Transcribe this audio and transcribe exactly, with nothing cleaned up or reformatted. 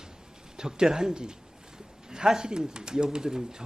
적절한지 사실인지 여부들을.